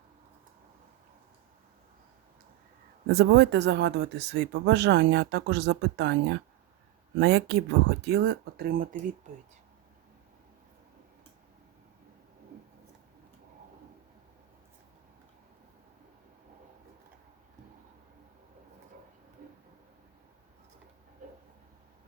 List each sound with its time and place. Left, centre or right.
3.1 s speech: right